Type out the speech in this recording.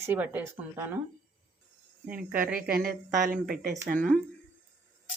Mixie పట్టేసుకుంటాను. నేను కర్రీకైనా తాలింపు పెట్టేశాను.